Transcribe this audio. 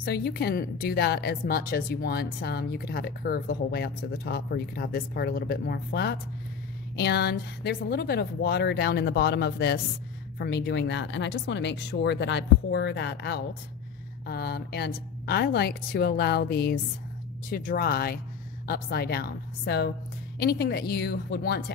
So you can do that as much as you want. You could have it curve the whole way up to the top, or you could have this part a little bit more flat. And there's a little bit of water down in the bottom of this from me doing that. And I just want to make sure that I pour that out. And I like to allow these to dry upside down. So anything that you would want to